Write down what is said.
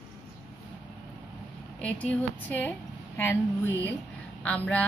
এটি হচ্ছে hand wheel. আমরা